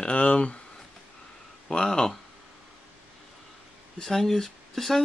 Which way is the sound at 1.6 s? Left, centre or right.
Centre.